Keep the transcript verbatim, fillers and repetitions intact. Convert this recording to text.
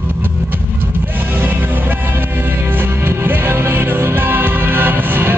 There'll be no rabbits, there'll be no lies.